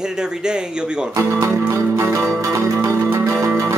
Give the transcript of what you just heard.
Hit it every day, you'll be going.